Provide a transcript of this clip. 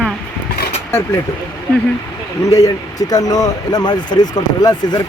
Plate. ಹ್ಞೂ ಹ್ಞೂ ನಿಮಗೆ ಚಿಕನ್ನು ಎಲ್ಲ ಮಾಡಿ ಸರ್ವಿಸ್ ಕೊಡ್ತಾರಲ್ಲ, ಸಿಸರ್.